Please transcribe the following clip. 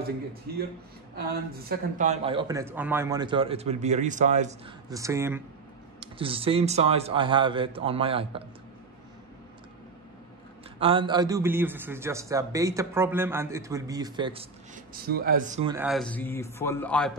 It here, and the second time I open it on my monitor, it will be resized to the same size I have it on my iPad. And I do believe this is just a beta problem and it will be fixed as soon as the full iPad.